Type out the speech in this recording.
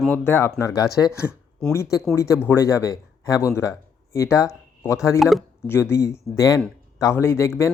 মধ্যে আপনার গাছে কুঁড়িতে কুঁড়িতে ভরে যাবে। হ্যাঁ বন্ধুরা, এটা কথা দিলাম, যদি দেন তাহলেই দেখবেন।